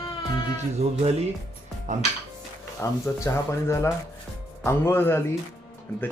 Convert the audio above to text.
निधीची झोप झाली, आमचा चहा पाणी झाला, आंघोळ झाली. आणि.